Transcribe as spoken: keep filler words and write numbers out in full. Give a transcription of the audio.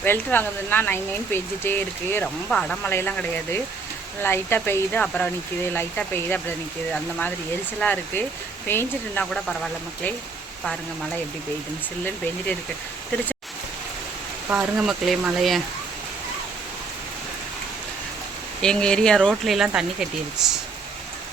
வெளுத்து வாங்குறதுன்னா nine nine பெஞ்சிட்டே இருக்குது. ரொம்ப அடமழையெல்லாம் கிடையாது. லைட்டாக பெய்யுது, அப்புறம் நிற்கிது, லைட்டாக பெய்யுது, அப்புறம் நிற்கிது. அந்த மாதிரி எரிச்சலாக இருக்குது. பெஞ்சிட்டு இருந்தால் கூட பரவாயில்ல மக்களே. பாருங்கள் மழை எப்படி பெய்யுதுன்னு, சில்லுன்னு பெஞ்சிட்டே இருக்குது. திருச்சி பாருங்கள் மக்களே மழையை. எங்கள் ஏரியா ரோட்ல எல்லாம் தண்ணி கட்டிருச்சு.